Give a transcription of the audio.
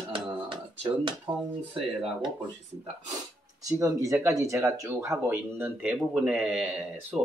전통서예라고 볼 수 있습니다. 지금 이제까지 제가 쭉 하고 있는 대부분의 수업.